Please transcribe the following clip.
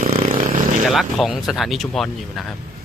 เอกลักษณ์ของสถานีชุมพรอยู่นะครับ